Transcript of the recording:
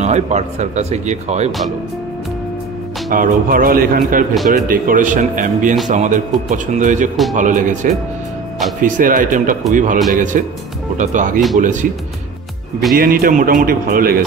হয় পার্ক সার্কাসে গিয়ে খাওয়াই ভালো। আর ওভারঅল এখানকার ভেতরের ডেকোরেশন, অ্যাম্বিয়েন্স আমাদের খুব পছন্দ হয়েছে, খুব ভালো লেগেছে। আর ফিশের আইটেমটা খুবই ভালো লেগেছে, ওটা তো আগেই বলেছি। বিরিয়ানিটা মোটামুটি ভালো লেগেছে।